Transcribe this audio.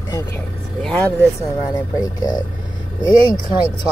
Okay, so we have this one running pretty good. We didn't crank